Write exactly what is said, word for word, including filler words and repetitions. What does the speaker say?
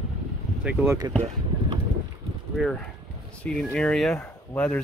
Take a look at the rear seating area. Leather's